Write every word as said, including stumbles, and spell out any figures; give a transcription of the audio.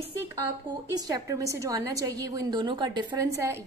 Basic आपको इस chapter में से जो आना चाहिए वो इन दोनों का डिफरेंस है।